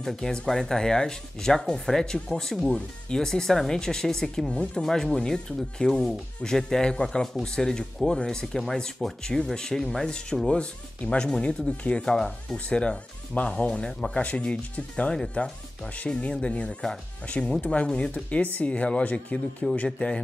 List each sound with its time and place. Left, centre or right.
0.0 s speech: centre